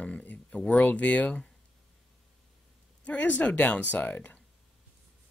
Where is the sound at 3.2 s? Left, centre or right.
Left.